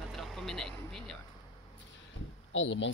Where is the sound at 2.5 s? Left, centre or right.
Left.